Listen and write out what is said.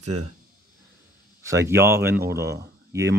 Seit Jahren oder jemals.